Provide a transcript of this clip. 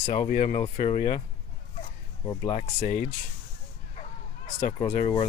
Salvia millefilia, or black sage. Stuff grows everywhere.